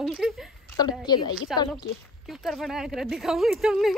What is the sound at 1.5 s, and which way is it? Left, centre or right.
Speech, centre.